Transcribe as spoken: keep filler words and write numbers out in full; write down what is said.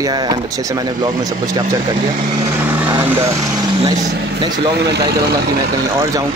लिया है एंड अच्छे से मैंने व्लॉग में सब कुछ कैप्चर कर लिया। And next next vlog में मैं ट्राई करूँगा कि मैं कहीं और जाऊँ।